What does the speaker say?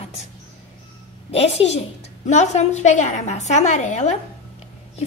Desse jeito. Nós vamos pegar a massa amarela e